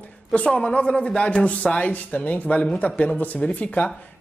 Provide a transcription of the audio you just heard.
Pessoal, uma nova novidade no site também que vale muito a pena você verificar.